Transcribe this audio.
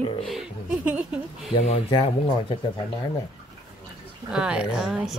Giờ ngồi sao, muốn ngồi cho thoải mái nè. Trời ơi.